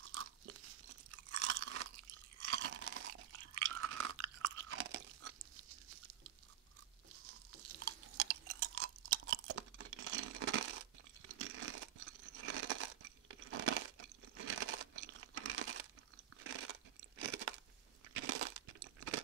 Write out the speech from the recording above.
(no speech)